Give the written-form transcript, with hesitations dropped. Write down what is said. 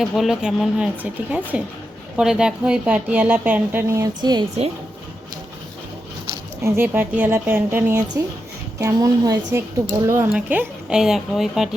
বলো কেমন হয়েছে, ঠিক আছে? পরে দেখো এই পাটিয়ালা প্যান্টটা নিয়েছি, এই যে পাটিয়ালা প্যান্টটা নিয়েছি, কেমন হয়েছে একটু বলো আমাকে। এই দেখো এই।